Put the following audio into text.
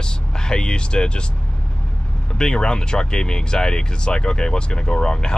I used to just, being around the truck gave me anxiety because it's like, okay, what's going to go wrong now?